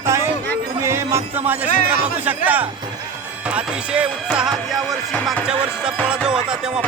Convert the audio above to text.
आहे. तुम्ही हे मागचं माझ्या चित्र बघू शकता. अतिशय उत्साहात यावर्षी, मागच्या वर्षीचा पोळा जो होता तेव्हा.